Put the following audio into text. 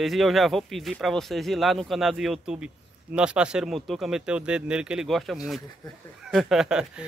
E eu já vou pedir para vocês ir lá no canal do YouTube do nosso parceiro Mutuca, meter o dedo nele que ele gosta muito.